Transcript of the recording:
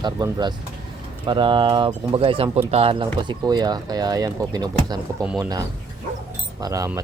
Carbon brush. Para kumbaga isang puntahan lang po si kuya, kaya yan po binubuksan ko po muna para.